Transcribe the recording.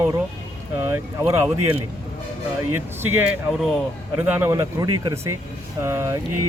ಅವರು ಅವರ ಅವಧಿಯಲ್ಲಿ ಹೆಚ್ಚಿಗೆ ಅವರು ಅನುದಾನವನ್ನು ಕ್ರೋಢೀಕರಿಸಿ ಈ.